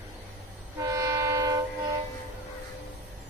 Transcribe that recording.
(no speech)